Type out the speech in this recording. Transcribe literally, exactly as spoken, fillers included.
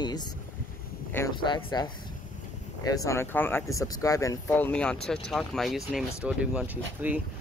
In Flagstaff, Arizona. Comment, like, and subscribe, and follow me on TikTok. My username is Store one two three.